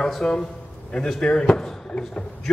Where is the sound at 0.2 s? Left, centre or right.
Left.